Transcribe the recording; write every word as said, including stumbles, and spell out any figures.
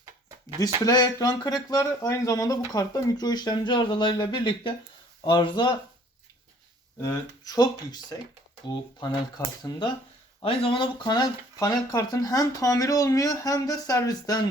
Display ekran kırıkları, aynı zamanda bu kartta mikro işlemci arızalarıyla birlikte arıza e, çok yüksek bu panel kartında. Aynı zamanda bu kanal panel kartın hem tamiri olmuyor hem de servisten.